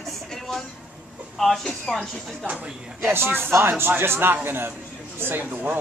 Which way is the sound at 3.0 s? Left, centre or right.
Right.